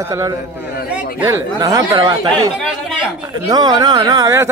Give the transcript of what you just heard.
Hasta la... Dele. Ajá, pero hasta aquí. No, no, no, a ver hasta.